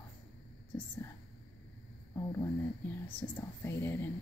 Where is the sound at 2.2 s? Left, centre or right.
Centre.